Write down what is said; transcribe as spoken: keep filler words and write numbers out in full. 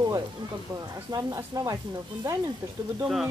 Ну, как бы основ, основательного фундамента, чтобы дом Да. не